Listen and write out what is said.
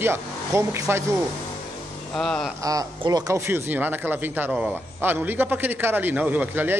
Ó, como que faz colocar o fiozinho lá naquela ventarola lá. Ah, não liga pra aquele cara ali não, viu? Aquilo ali é